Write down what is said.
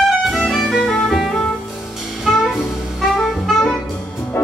(no speech)